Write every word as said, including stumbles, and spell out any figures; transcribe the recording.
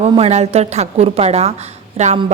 म्हणाल तर ठाकूरपाडा, रामबाग.